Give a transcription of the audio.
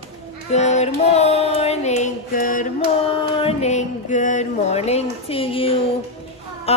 Good morning, good morning, good morning to you.